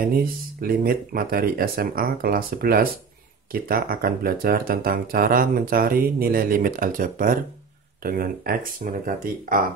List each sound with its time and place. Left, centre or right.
0.0 s speech: right